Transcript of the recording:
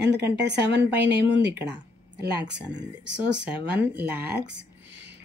ఎందుకంటే 7 పైన ఏముంది ఇక్కడ? ల్యాక్స్ అని ఉంది. So 7 lakhs.